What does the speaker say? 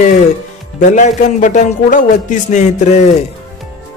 Bell icon button ಕೂಡ ಒತ್ತಿ ಸ್ನೇಹಿತರೆ.